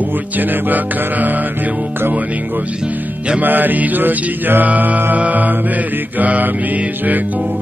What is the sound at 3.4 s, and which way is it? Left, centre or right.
Music, right.